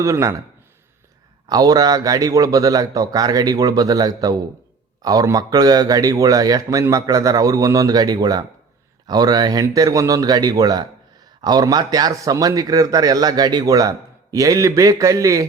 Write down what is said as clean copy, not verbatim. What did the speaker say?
ನಾನು. ಅವರ ಗಾಡಿಗಳು ಬದಲಾಗ್ತಾವೆ, ಕಾರ್ ಗಾಡಿಗಳು ಬದಲಾಗ್ತಾವು, ಅವ್ರ ಮಕ್ಕಳ ಗಾಡಿಗಳ, ಎಷ್ಟು ಮಂದಿ ಮಕ್ಳು ಅದಾರ ಅವ್ರಿಗೆ ಒಂದೊಂದು ಗಾಡಿಗಳ, ಅವ್ರ ಹೆಂಡ್ತಿಯರ್ಗೆ ಒಂದೊಂದು ಗಾಡಿಗಳ, ಅವ್ರ ಮತ್ತೆ ಯಾರು ಸಂಬಂಧಿಕರು ಇರ್ತಾರೆ ಎಲ್ಲ ಗಾಡಿಗಳ, ಎಲ್ಲಿ ಬೇಕಲ್ಲಿ.